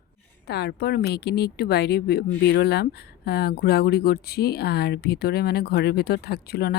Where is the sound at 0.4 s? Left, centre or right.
Left.